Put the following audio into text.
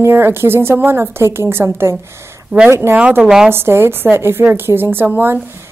You're accusing someone of taking something. Right now, the law states that if you're accusing someone,